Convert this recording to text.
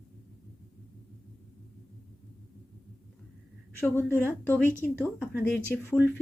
so বন্ধুরা, তবেই কিন্তু আপনাদের যে ফুল